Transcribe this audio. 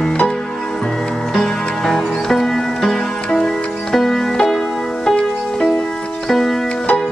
(no speech)